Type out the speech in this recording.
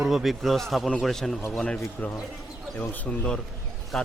পূর্ব বিগ্রহ স্থাপন করেছেন, ভগবানের বিগ্রহ, এবং সুন্দর।